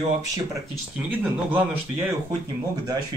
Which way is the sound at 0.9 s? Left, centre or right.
Right.